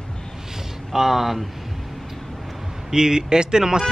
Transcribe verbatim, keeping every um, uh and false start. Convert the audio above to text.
Um, y este nomás.